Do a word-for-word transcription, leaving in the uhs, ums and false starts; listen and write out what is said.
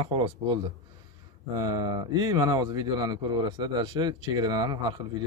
Xolos, bo'ldi. И mana hozir videolarni ko'raverasizlar. Дальше chegaradan ham har xil video.